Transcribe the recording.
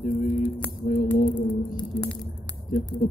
В свое логово всех тех, кто.